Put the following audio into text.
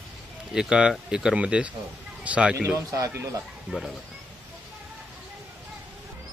एका एकरमध्ये हो. 6 kilo. Minimum 6 kilo लागतो. बरोबर.